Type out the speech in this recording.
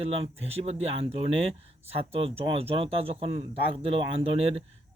ফ্যাসিবাদী আন্দোলনে ছাত্র জনতা যখন ডাক দিল আন্দোলনের,